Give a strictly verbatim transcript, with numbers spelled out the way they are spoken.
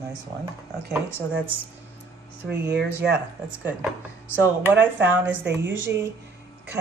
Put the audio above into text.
Nice one. Okay, so that's three years. Yeah, that's good. So what I found is they usually